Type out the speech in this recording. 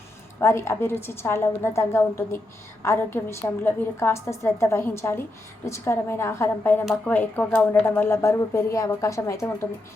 వారి అభిరుచి చాలా ఉన్నతంగా ఉంటుంది. ఆరోగ్యం విషయంలో వీరు కాస్త శ్రద్ధ వహించాలి. రుచికరమైన ఆహారం పైన మక్కువ ఎక్కువగా ఉండడం వల్ల బరువు పెరిగే అవకాశం అయితే ఉంటుంది.